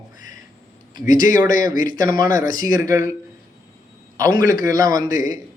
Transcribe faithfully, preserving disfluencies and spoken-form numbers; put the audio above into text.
விஜயோடைய வெறித்தனமான ரசிகர்கள் அவங்களுக்கெல்லாம் வந்து.